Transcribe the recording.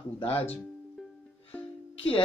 Faculdade, que